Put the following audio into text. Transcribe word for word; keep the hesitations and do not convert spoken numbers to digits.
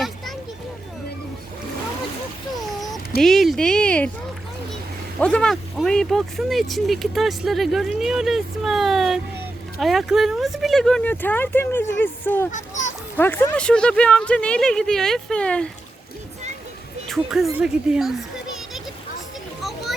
Baştan gidiyorum. Ama çok soğuk. Değil değil. O zaman ay baksana içindeki taşlara görünüyor resmen. Ayaklarımız bile görünüyor. Tertemiz bir su. Baksana şurada bir amca neyle gidiyor Efe? Çok hızlı gidiyor. Başka bir yere gitmiştik ama.